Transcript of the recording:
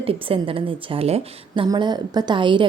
Tips എന്താണെന്ന് വെച്ചാൽ, നമ്മൾ ഇപ്പോൾ തൈര്.